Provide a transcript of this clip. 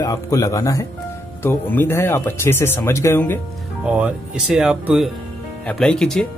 आपको लगाना है। तो उम्मीद है आप अच्छे से समझ गए होंगे और इसे आप अप्लाई कीजिए।